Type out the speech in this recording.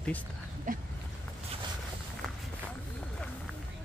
Artista.